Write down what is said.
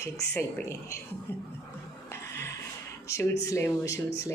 Fix అయిపోయాయి. Shoots లేవు, shoots లేవు.